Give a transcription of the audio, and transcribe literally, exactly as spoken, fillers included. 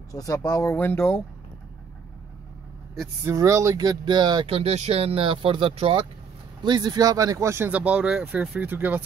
So it's a power window. It's really good uh, condition uh, for the truck. Please, if you have any questions about it, feel free to give us.